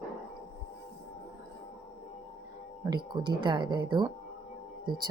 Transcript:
ನೋಡಿ, ಕುದೀತಾ ಇದೆ ಇದು. ಇದು.